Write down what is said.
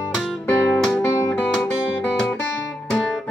(no speech)